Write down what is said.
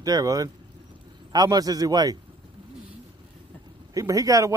There, bud. How much does he weigh? He got to weigh.